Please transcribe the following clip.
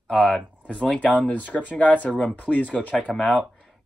His link down in the description, guys. So everyone, please go check him out.